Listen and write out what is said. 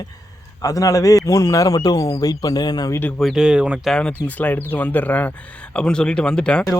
அதனாலவே 3 மணி நேரம் மட்டும் வெயிட் பண்ணு, நான் வீட்டுக்கு போயிட்டு உனக்கு தேவையான திங்ஸ்லாம் எடுத்துகிட்டு வந்துடுறேன் அப்படின்னு சொல்லிட்டு வந்துட்டேன். சரி.